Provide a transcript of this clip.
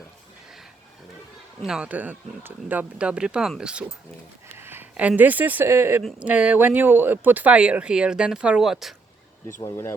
No, to dobry pomysł. And this is when you put fire here, then for what? This one when I